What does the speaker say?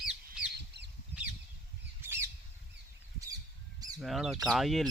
மேலே காயே.